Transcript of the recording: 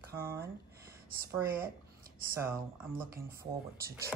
Pecan spread. So I'm looking forward to